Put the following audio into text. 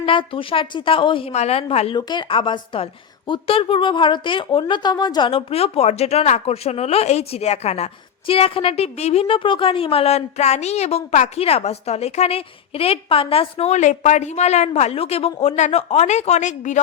তুষার চিতা ও হিমালয়ান ভাল্লুকের আবাসস্থল। উত্তর পূর্ব ভারতের অন্যতম জনপ্রিয় পর্যটন আকর্ষণ হলো এই চিড়িয়াখানা। চিড়িয়াখানাটি বিভিন্ন প্রকার হিমালয়ান প্রাণী এবং পাখির আবাসস্থল। এখানে red panda, snow leopard, Himalayan ভাল্লুক এবং অন্যান্য অনেক অনেক বিরল।